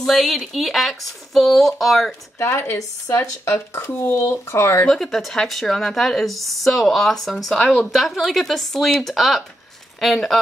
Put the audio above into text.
Gallade EX full art. That is such a cool card. Look at the texture on that. That is so awesome. So I will definitely get this sleeved up and